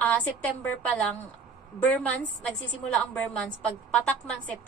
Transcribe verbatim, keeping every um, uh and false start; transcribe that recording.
Uh, September pa lang, Ber months, nagsisimula ang Ber months, pag patak ng September,